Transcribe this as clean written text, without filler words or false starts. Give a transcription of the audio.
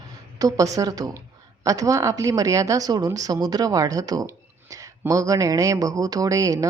तो पसरतो अथवा आपली मर्यादा सोडून समुद्र वाढतो. मग नेणे बहु थोडे न.